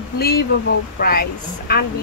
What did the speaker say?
Unbelievable price.